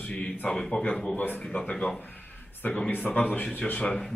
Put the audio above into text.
I cały powiat głogowski, dlatego z tego miejsca bardzo się cieszę.